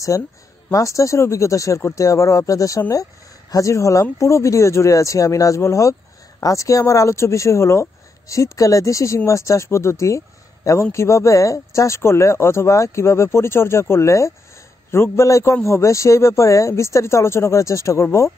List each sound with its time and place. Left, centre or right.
0.1 s a man's voice: left